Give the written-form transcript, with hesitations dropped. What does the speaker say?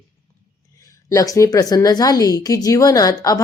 लक्ष्मी प्रसन्न झाली की जीवनात.